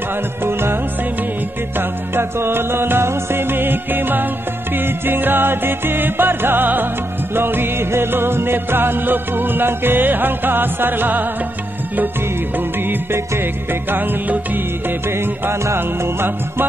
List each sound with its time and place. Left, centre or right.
0.4 s music: right
1.8 s music: right
12.5 s music: right